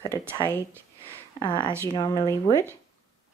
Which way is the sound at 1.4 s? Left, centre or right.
Centre.